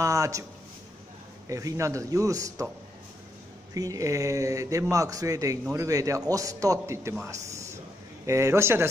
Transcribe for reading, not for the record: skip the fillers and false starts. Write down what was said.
ーチュ、フィンランドで juusto、デンマーク、スウェーデン、ノルウェーでは ost って言ってます。ロシアでは